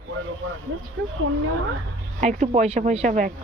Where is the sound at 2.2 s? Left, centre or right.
Right.